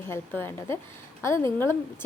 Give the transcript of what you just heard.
Help വേണ്ടത്. അത് നിങ്ങളും.